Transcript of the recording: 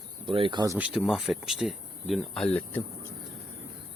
Burayı kazmıştı, mahvetmişti. Dün hallettim.